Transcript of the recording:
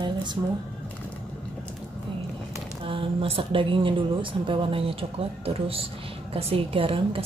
Meleleh semua. Masak dagingnya dulu sampai warnanya coklat, terus kasih garam, kasih.